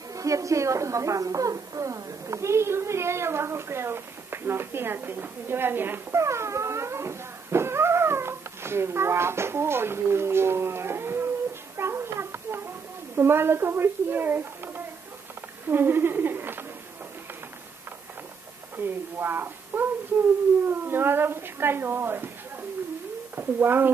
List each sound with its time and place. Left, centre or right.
0.1 s a woman's voice: right
6.2 s dog: right
13.1 s a woman's voice: right
18.8 s a woman's voice: right
23.3 s speech: right